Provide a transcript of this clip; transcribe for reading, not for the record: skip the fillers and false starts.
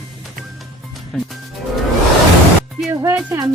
কি হয়েছে?